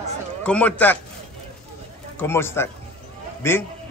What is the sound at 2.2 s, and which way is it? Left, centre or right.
A man's voice, centre.